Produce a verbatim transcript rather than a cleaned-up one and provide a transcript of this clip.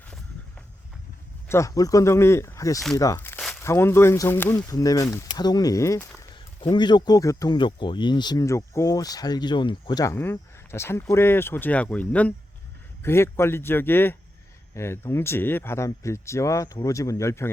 자, 물건 정리하겠습니다. 강원도 횡성군 둔내면 하동리, 공기 좋고 교통 좋고 인심 좋고 살기 좋은 고장. 자, 산골에 소재하고 있는 계획관리지역의 농지 바람필지와 도로지분 십 평.